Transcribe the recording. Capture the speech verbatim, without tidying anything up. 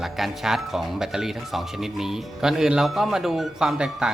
หลักการชาร์จของแบตเตอรี่ทั้งสองชนิดนี้ ก่อนอื่นเราก็มาดูความแตกต่าง